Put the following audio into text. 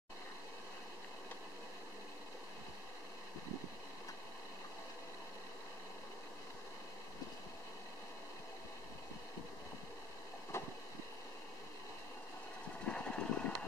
(no speech)